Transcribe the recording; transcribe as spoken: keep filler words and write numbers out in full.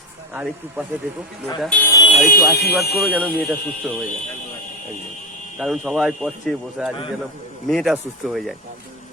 আর একটু পাশে দেখো মেয়েটা, আর একটু আশীর্বাদ করো যেন মেয়েটা সুস্থ হয়ে যায় একদম। কারণ সবাই পড়ছে বসে আছে, যেন মেয়েটা সুস্থ হয়ে যায়।